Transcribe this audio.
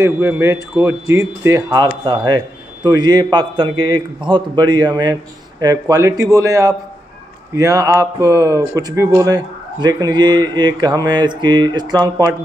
हुए मैच को जीतते हारता है। तो ये पाकिस्तान के एक बहुत बड़ी हमें क्वालिटी बोलें आप या आप कुछ भी बोलें, लेकिन ये एक हमें इसकी स्ट्रांग पॉइंट।